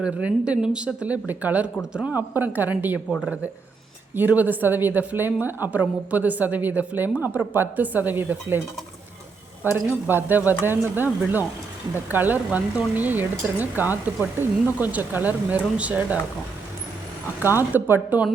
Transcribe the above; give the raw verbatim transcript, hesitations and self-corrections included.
ரெண்டு நிமிஷத்தில் இப்படி கலர் கொடுத்துரும். அப்புறம் கரண்டியை போடுறது. இருபது சதவீத ஃப்ளேமு, அப்புறம் முப்பது சதவீத ஃப்ளேமு, அப்புறம் பத்து சதவீத ஃப்ளேம். பாருங்கள், வத வதன்னு தான் விழும். இந்த கலர் வந்தோடனே எடுத்துருங்க. காற்று பட்டு இன்னும் கொஞ்சம் colour maroon shade ஆகும். காற்று பட்டோன்னே.